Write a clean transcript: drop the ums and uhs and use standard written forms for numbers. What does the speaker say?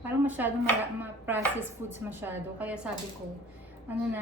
Parang masyadong ma-processed foods masyado. Kaya sabi ko, ano na,